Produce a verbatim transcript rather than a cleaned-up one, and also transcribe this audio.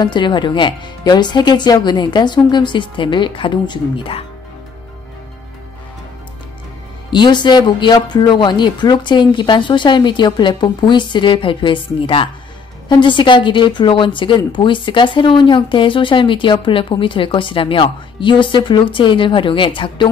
를 활용해 열세 개 지역 은행 간 송금 시스템을 가동 중입니다. 이오스의 모기업 블록원이 블록체인 기반 소셜미디어 플랫폼 보이스를 발표했습니다. 현지 시각 일 일 블록원 측은 보이스가 새로운 형태의 소셜미디어 플랫폼이 될 것이라며 이오스 블록체인을 활용해 작동